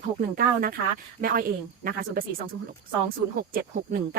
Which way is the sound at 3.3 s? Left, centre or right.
Right.